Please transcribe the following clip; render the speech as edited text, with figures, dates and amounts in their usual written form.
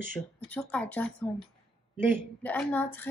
شو؟ أتوقع جاثوم. ليه؟ لأن.